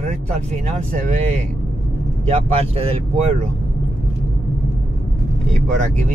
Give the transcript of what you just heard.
Recta al final se ve ya parte del pueblo. Y por aquí.